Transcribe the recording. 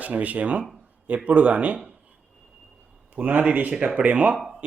విషయము, ఎప్పుడు కానీ పునాది తీసేటప్పుడేమో.